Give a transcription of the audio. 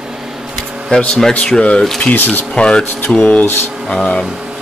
Have some extra pieces, parts, tools.